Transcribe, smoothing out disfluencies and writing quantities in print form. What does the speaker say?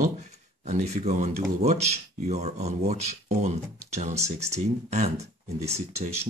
And if you go on dual watch, you are on watch on channel 16 and in this situation.